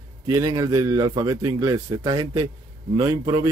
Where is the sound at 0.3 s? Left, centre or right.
Centre.